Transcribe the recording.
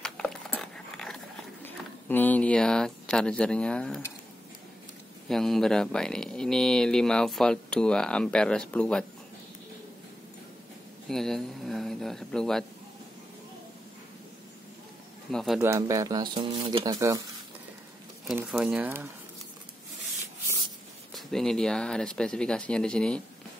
Ini dia chargernya yang berapa ini? Ini 5 volt 2 ampere 10 watt. Nah, itu 10 watt. 5 volt 2 ampere. Langsung kita ke infonya. Ini dia, ada spesifikasinya di sini.